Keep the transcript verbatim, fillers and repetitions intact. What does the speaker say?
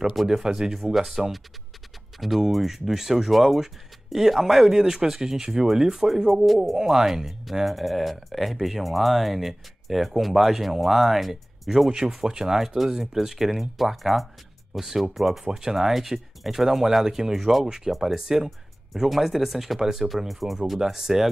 Para poder fazer divulgação dos, dos seus jogos. E a maioria das coisas que a gente viu ali foi jogo online, né? É, R P G online, é, combate online, jogo tipo Fortnite, todas as empresas querendo emplacar o seu próprio Fortnite. A gente vai dar uma olhada aqui nos jogos que apareceram. O jogo mais interessante que apareceu para mim foi um jogo da SEGA.